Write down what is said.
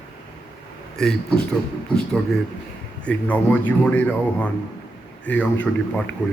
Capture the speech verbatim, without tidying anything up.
এই পুস্তক পুস্তকের এই নবজীবনের আহ্বান এই অংশটি পাঠ করে।